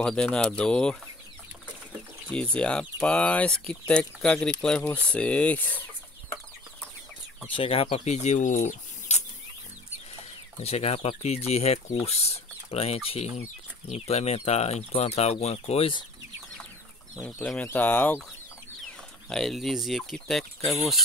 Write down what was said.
Coordenador dizia: rapaz, que técnico agrícola é vocês? A gente chegava para pedir recursos pra gente implantar alguma coisa, implementar algo. Aí ele dizia: que técnico é você?